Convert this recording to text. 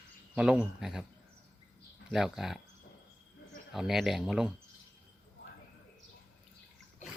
มาลงนะครับ แล้วก็ เอาแหนแดงมาลง